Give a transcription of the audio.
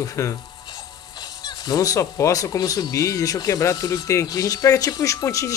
Não só posso como subir. Deixa eu quebrar tudo que tem aqui. A gente pega tipo uns pontinhos de